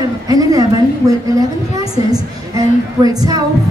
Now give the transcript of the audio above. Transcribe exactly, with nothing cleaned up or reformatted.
And eleven with eleven classes and grade twelve.